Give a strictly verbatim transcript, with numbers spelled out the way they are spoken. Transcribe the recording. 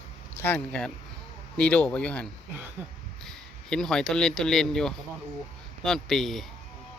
ทางกันนีโดบ่อยู่หั่น เห็นหอยต้นเลนต้นเลนอยู่ นอนอู นอนปี